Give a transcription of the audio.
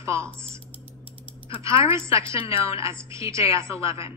False. Papyrus section known as PJS 11.